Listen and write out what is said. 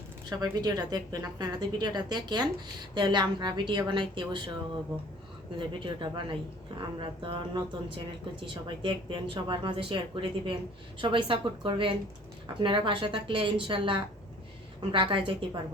সবাই ভিডিওটা দেখবেন। আপনারা যদি ভিডিওটা দেখেন তাহলে আমরা ভিডিও বানাইতে উৎসাহ হবো যে ভিডিওটা বানাই। আমরা তো নতুন চ্যানেল খুলছি, সবাই দেখবেন, সবার মাঝে শেয়ার করে দিবেন, সবাই সাপোর্ট করবেন। আপনারা পাশে থাকলে ইনশাল্লাহ আমরা আগায় যেতে পারবো।